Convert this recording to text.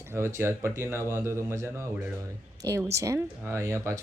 હવે પટ્ટી ના બાંધો તો મજા ના આવે ઉડાડવાની. એવું છે એમ? હા, અહીંયા પાછું.